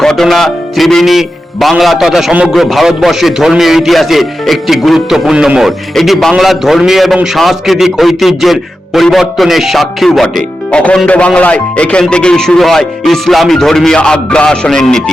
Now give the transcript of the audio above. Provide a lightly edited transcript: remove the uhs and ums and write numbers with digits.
ঘটনা ত্রিবেণী বাংলা তথা সমগ্র ভারতবর্ষের ধর্মীয় ইতিহাসে একটি গুরুত্বপূর্ণ মোড়। এটি বাংলার ধর্মীয় এবং সাংস্কৃতিক ঐতিহ্যের পরিবর্তনের সাক্ষীও বটে। অখণ্ড বাংলায় এখান থেকেই শুরু হয় ইসলামী ধর্মীয় আগ্রাসনের নীতি।